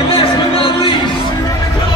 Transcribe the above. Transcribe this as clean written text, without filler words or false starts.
Last but not least.